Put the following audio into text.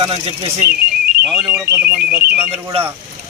అని చెప్పేసి మామూలు కూడా కొంతమంది భక్తులందరూ కూడా.